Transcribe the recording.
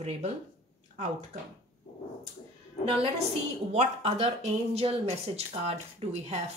Favorable outcome. Now let us see what other angel message card do we have.